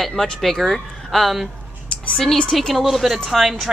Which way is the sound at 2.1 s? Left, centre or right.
Centre.